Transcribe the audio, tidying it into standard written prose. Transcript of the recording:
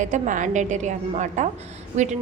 అయితే మ్యాండేటరీ అనమాట. వీటిని.